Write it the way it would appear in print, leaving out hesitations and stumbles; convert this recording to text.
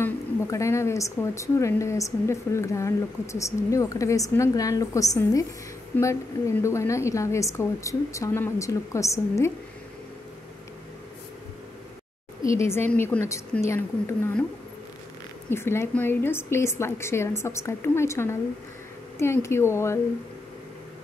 ఒకటైనా వేసుకోవచ్చు, రెండు వేసుకుంటే full grand look వచ్చేస్తుంది. ఒకటి వేసుకున్న గ్రాండ్ లుక్ వస్తుంది, బట్ రెండు అయినా ఇలా వేసుకోవచ్చు, చాలా మంచి లుక్ వస్తుంది. ఈ డిజైన్ మీకు నచ్చుతుంది అనుకుంటున్నాను. If you like my videos, please like, share and subscribe to my channel. Thank you all.